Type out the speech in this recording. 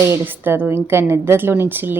ఏడుస్తారు. ఇంకా నిద్రలో నుంచి.